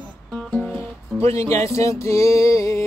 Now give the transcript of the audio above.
Por ninguém sentir.